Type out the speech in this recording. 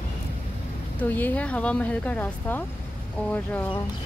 तो ये है हवा महल का रास्ता और।